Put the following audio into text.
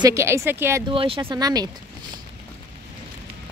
Isso aqui é do estacionamento.